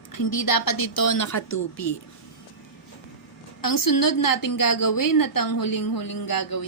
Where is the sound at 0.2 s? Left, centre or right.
Left.